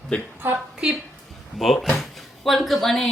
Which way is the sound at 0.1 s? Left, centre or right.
Centre.